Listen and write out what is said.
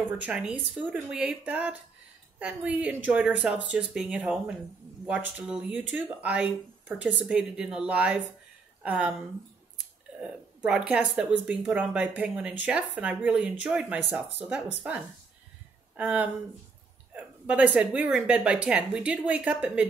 Over Chinese food, and we ate that, and we enjoyed ourselves just being at home and watched a little YouTube. I participated in a live broadcast that was being put on by Penguin and Chef, and I really enjoyed myself, so that was fun. But I said we were in bed by 10. We did wake up at midnight.